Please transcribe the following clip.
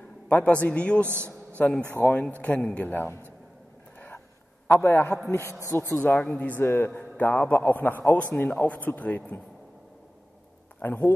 Bei Basilius, seinem Freund, kennengelernt. Aber er hat nicht sozusagen diese Gabe, auch nach außen hin aufzutreten. Ein